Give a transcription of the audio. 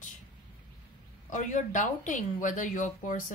Or you're doubting whether your person